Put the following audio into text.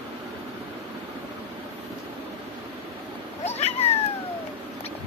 (no speech)